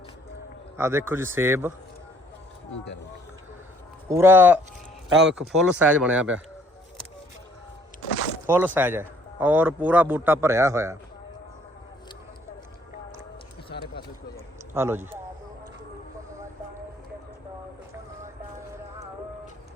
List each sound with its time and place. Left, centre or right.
0.8 s a man's voice: centre
4.1 s a man's voice: centre
8.4 s a man's voice: centre
14.7 s a man's voice: centre